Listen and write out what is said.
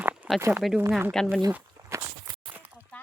เราจะไปดูงานกันวันนี้